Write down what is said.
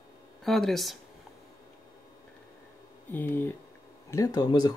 Адрес. И для этого мы заходим.